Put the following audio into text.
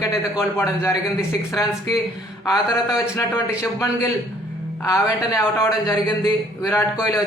అయితే కోల్పోవడం జరిగింది 6 రన్స్కి. ఆ తర్వాత వచ్చినటువంటి శుభ్మన్ గిల్ ఆ వెంటనే అవుట్ అవ్వడం జరిగింది. విరాట్ కోహ్లీ.